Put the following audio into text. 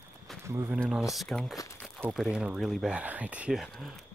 Moving in on a skunk. Hope it ain't a really bad idea.